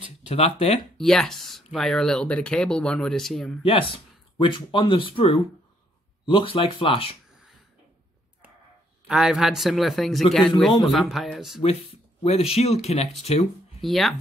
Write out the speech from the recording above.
To that there? Yes, via a little bit of cable, one would assume. Yes, which on the sprue looks like Flash. I've had similar things again with the vampires. With where the shield connects to,